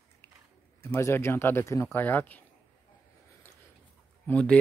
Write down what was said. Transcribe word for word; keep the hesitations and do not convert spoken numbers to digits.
Mais adiantado aqui no caiaque. Mudei.